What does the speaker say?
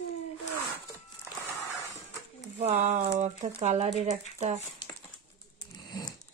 Wow, একটা কালারের একটা।